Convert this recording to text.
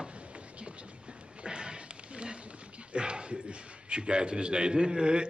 Şikayetiniz neydi?